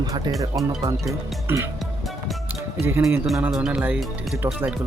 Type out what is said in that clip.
হাটের অন্য প্রান্তে যেখানে কিন্তু নানা ধরনের লাইট, যে টর্চ লাইটগুলো।